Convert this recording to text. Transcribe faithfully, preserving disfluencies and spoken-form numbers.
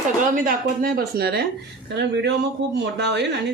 सगळं मी दाखवत नाही बसणार आहे, कारण व्हिडिओ मग खूप मोठा होईल आणि.